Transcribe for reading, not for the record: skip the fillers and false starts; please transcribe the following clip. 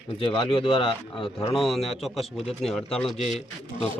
જે વાલીઓ દ્વારા ધરણો અને અચોક્કસ મુદતની હડતાલનો જે